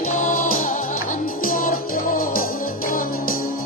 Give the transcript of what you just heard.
An tuar tawh lovang.